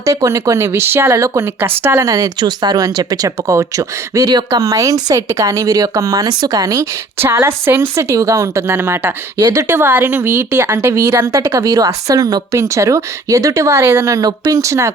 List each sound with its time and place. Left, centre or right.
0.0 s speech: right
2.0 s speech: right
7.3 s speech: right